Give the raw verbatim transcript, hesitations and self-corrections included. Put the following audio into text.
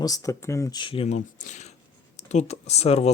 Ось таким чином. Тут серво.